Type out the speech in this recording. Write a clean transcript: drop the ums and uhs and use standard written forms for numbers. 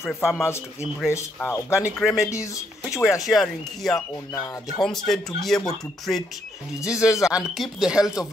Farmers to embrace organic remedies, which we are sharing here on the homestead to be able to treat diseases and keep the health of